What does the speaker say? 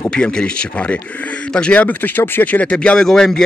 Kupiłem kiedyś trzy pary. Także jakby ktoś chciał, przyjaciele, te białe gołębie.